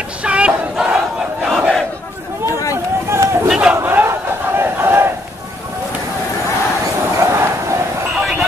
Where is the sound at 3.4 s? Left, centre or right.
Centre.